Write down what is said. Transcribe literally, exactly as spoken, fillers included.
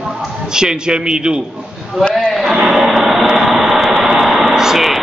线圈密度。对。水。